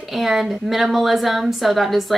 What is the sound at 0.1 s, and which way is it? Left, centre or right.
Speech, centre.